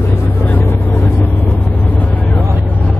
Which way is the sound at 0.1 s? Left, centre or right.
Left.